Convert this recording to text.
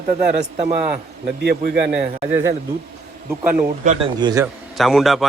હતા રસ્તામાં નદીએ પૂગ્યા ને આજે છે ને દુકાનનું ઉદ્ઘાટન થયું છે ચામુંડા.